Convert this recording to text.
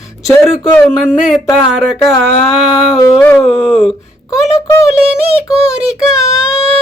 చేరుకో నన్నే తారక ఓ. కొలుకులేని కోరిక.